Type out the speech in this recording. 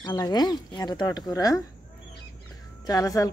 అలాగే ఎర్ర తోటకూర చాలాసార్లు.